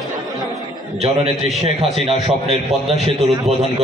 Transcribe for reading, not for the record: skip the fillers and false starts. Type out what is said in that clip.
জননেত্রী শেখ হাসিনা স্বপ্নের পদ্মা সেতুর উদ্বোধন।